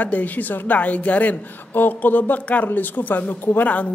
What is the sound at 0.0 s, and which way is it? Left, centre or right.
Speech, left.